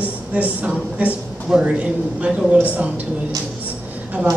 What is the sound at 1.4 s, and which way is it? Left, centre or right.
A woman's voice, centre.